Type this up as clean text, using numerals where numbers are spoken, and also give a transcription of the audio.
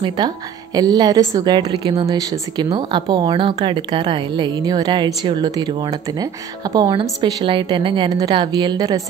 സ്മിത. എല്ലാവരും സുഖമായിട്ടിരിക്കുന്നു എന്ന് വിശ്വസിക്കുന്നു. അപ്പോൾ ഓണമൊക്കെ അടുക്കാറായല്ലേ, ഇനി ഒരാഴ്ചയുള്ളൂ തിരുവോണത്തിന്. അപ്പോൾ ഓണം സ്പെഷ്യലായിട്ട് തന്നെ ഞാനിന്നൊരു അവിയലിന്റെ റെസിപ്പി.